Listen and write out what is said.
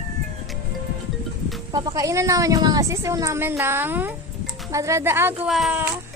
Papakainan namin yung mga sisiw namin ng Madre de Agua.